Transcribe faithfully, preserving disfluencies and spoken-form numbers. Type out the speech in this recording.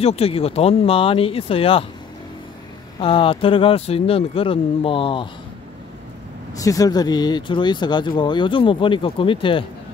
귀족적이고 돈 많이 있어야 아, 들어갈 수 있는 그런 뭐 시설들이 주로 있어 가지고 요즘은 보니까 그 밑에.